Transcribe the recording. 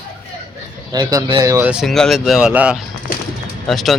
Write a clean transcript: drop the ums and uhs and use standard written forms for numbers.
ಯಾಕಂದರೆ ಇವಾಗ ಸಿಂಗಲ್ ಇದ್ದೇವಲ್ಲ, ಅಷ್ಟೊಂದು.